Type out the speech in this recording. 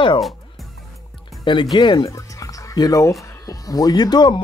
And again, you know, when you're doing